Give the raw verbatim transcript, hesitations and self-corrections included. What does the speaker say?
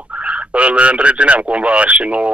îl întrețineam cumva și nu.